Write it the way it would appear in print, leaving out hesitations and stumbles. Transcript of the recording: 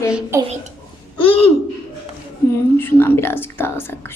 Evet. Şundan birazcık daha alsak.